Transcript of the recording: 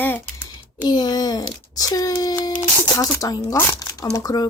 이게 75장인가? 아마 그럴.